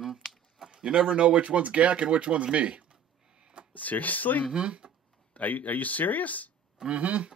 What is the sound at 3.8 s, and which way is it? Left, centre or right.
Speech, left.